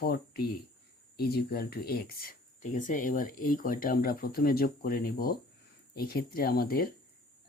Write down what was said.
40 is equal to x, ঠিক আছে? এবার এই কয়টা আমরা প্রথমে যোগ করে নেব। এই ক্ষেত্রে আমাদের